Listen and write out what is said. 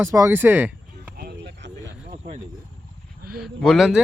মাছ পাওয়া গেছে? বললেন যে।